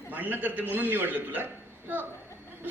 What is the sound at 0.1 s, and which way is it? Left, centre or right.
Speech, right.